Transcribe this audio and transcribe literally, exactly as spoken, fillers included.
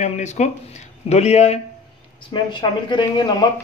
हमने इसको धो लिया है। इसमें हम शामिल करेंगे नमक।